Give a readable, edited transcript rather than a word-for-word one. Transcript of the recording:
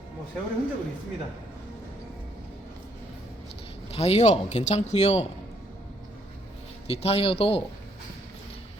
뭐 세월의 흔적은 있습니다. 타이어 괜찮고요. 뒷타이어도.